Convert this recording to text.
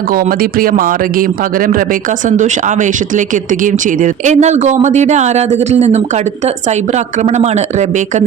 ഗോമതി പ്രിയ മാറുകയും പകരം റെബേക്ക സന്തോഷ് ആ വേഷത്തിലേക്ക് എത്തുകയും ചെയ്തിരുന്നു. എന്നാൽ ഗോമതിയുടെ ആരാധകരിൽ നിന്നും കടുത്ത സൈബർ ആക്രമണമാണ് റെബേക്ക.